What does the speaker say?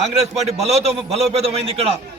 Congress party బలోపేతమైంది ఇక్కడ.